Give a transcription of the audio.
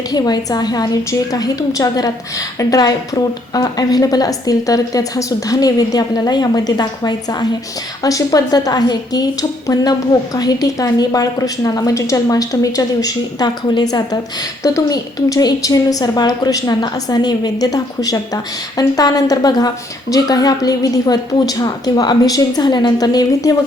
ठेवायचा आहे आणि जे काही तुमच्या घरात dry fruit available असतील तर त्याचासुद्धा नैवेद्य आपल्याला यामध्ये दाखवायचा आहे. अशी पद्धत आहे की 56 भोग काही ठिकाणी बाळकृष्णाला म्हणजे जन्माष्टमीच्या दिवशी दाखवले जातात. तर तुम्ही तुमच्या इच्छेनुसार बाळकृष्णांना असा नैवेद्य दाखवू शकता. आणि त्यानंतर बघा, जे काही आपली विधिवत पूजा किंवा अभिषेक झाल्यानंतर नैवेद्य.